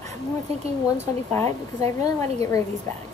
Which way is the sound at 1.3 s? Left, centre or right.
Centre.